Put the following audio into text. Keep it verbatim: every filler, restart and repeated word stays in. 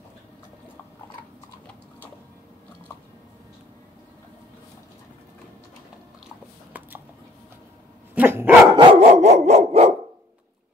(no speech)